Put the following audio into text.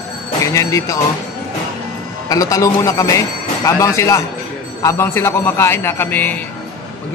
Ganyan dito, oh. Talo-talo muna kami. Habang sila kumakain na kami.